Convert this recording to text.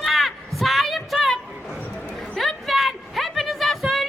Sahip çık. Lütfen hepinize söylüyorum.